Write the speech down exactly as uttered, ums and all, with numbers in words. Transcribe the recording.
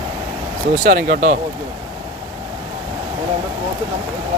സൂക്ഷിച്ചിറങ്ങിക്കോട്ടോ. Okay. നമ്മളവിടെ close.